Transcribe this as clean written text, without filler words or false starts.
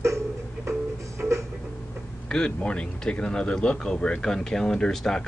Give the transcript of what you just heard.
Good morning. Taking another look over at guncalendars.com.